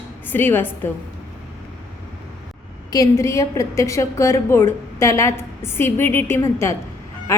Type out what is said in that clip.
श्रीवास्तव. केंद्रीय प्रत्यक्ष कर बोर्ड, त्यालाच CBDT म्हणतात.